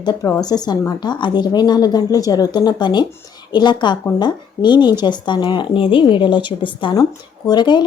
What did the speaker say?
Process అనమాట. అది 24 గంటలు జరుగుతున్న పనే. ఇలా కాకుండా నేనేం చేస్తాను అనేది వీడియోలో చూపిస్తాను. కూరగాయలు.